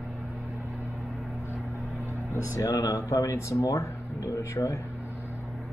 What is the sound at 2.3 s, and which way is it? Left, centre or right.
A man's voice, left.